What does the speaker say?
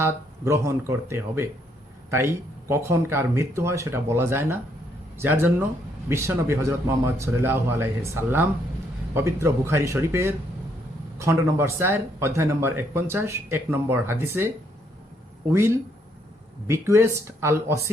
গ্রহণ করতে হবে। তাই কখন কার মৃত্যু হয় সেটা বলা যায় না। যার জন্য বিশ্বনবী হজরত মোহাম্মদ সাল্লাল্লাহু আলাইহি সাল্লাম পবিত্র বুখারী শরীফের খণ্ড নম্বর 4, অধ্যায় নম্বর 51, 1 নম্বর হাদিসে will bequest Al.